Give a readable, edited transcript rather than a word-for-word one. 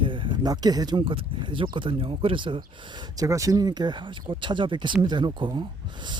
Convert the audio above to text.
낫게 해줬거든요. 그래서 제가 신인님께 곧 찾아뵙겠습니다 해놓고.